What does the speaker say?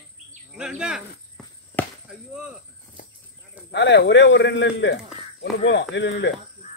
நாளே ஒரே ஒரு ரெண்டுல நில்லு, ஒண்ணு போதும். நில்லு நில்லு.